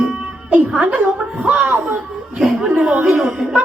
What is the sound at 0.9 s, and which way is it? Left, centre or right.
Speech, right.